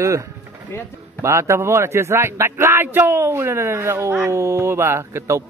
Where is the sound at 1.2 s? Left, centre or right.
Right.